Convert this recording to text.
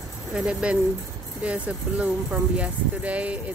And there's a bloom from yesterday.